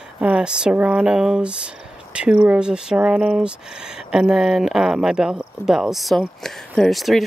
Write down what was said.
Serranos, 2 rows of Serranos, and then my bells. So there's 3